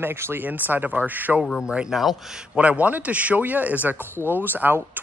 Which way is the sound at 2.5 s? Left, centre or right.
Right.